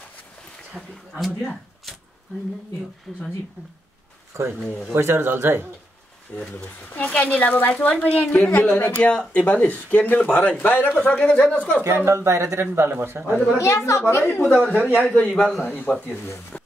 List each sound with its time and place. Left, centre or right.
0.8 s a man's voice: centre
3.1 s a man's voice: centre
4.3 s speech: right
6.5 s speech: left
11.8 s speech: right
13.6 s a woman's voice: left
14.7 s speech: left
15.1 s a man's voice: centre
15.6 s speech: left
16.5 s a sound: centre